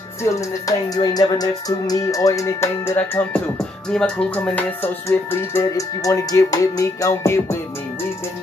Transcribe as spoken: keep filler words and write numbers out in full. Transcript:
Still in this thing, you ain't never next to me or anything that I come to. Me and my crew coming in so swiftly that if you wanna get with me, gon' get with me. We've been